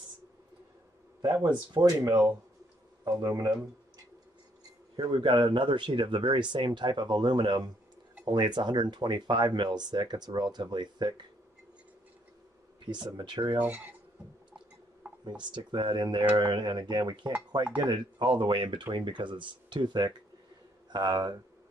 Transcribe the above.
That was 40 mil aluminum. Here we've got another sheet of the very same type of aluminum, only it's 125 mils thick. It's a relatively thick piece of material. Let me stick that in there, and again, we can't quite get it all the way in between because it's too thick.